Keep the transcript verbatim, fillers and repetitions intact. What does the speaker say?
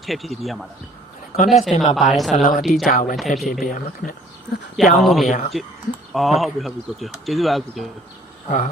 ထည့်ဖြည့်ပေးရမှာလား။ Context ထဲမှာပါတဲ့စာလုံးအတိအကျကိုပဲထည့်ဖြည့်ပေးရမှာခင်ဗျပြောင်းလို့မရအောင် အော်ဟုတ်ပြီဟုတ်ပြီကိုဖြိုးကျေးဇူးပါကိုဖြိုး။ ဟာ။